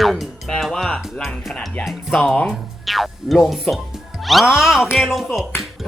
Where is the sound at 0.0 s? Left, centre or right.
Centre.